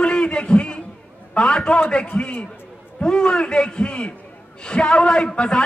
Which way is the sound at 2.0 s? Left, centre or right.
Left.